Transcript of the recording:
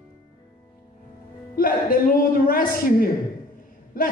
Let the Lord rescue him. Let